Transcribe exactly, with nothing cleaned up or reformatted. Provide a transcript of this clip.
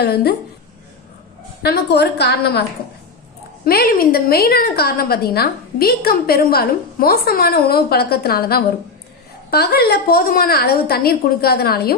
வந்து நமக்கு ஒரு காரணமாக இருக்கும். மேலும் இந்த மெயினான காரணம் பார்த்தீங்கன்னா வீக்கம் பெரும்பாலும் மோசமான உணவு பழக்கத்தினால தான் வரும். பகல்ல போதுமான அளவு தண்ணீர் குடிக்காதனாலையும்.